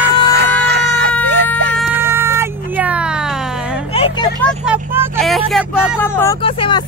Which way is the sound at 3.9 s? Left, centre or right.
Centre.